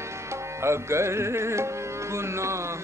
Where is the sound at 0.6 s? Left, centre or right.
Right.